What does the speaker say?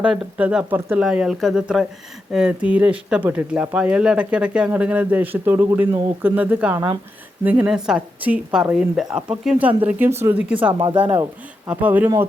ഇട്ടത് അപ്പുറത്തുള്ള അയാൾക്ക് അതത്ര തീരെ ഇഷ്ടപ്പെട്ടിട്ടില്ല. അപ്പോൾ അയാൾ ഇടയ്ക്കിടയ്ക്ക് അങ്ങോട്ട് ഇങ്ങനെ ദേഷ്യത്തോടു കൂടി നോക്കുന്നത് കാണാം എന്നിങ്ങനെ സച്ചി പറയുന്നുണ്ട്. അപ്പോഴേക്കും ചന്ദ്രയ്ക്കും ശ്രുതിക്കും സമാധാനമാവും. അപ്പോൾ അവർ.